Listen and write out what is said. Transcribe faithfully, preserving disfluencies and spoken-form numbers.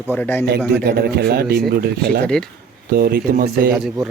পরে ডাইনে এক দুই কাটার খেলা, ডিম রোডের খেলা। তো রীতিমধ্যে গাজীপুর।